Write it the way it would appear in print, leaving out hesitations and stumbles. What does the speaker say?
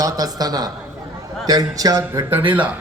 जात असताना त्यांच्या घटनेला.